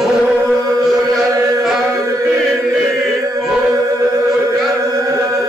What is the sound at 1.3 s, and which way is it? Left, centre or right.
Chant, right.